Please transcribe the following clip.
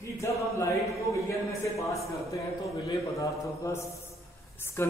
कि जब हम लाइट को विलयन में से पास करते हैं तो विलेय पदार्थों का।